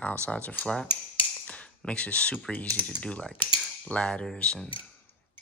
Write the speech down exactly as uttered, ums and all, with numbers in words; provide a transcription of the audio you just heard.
Outsides are flat. Makes it super easy to do like ladders and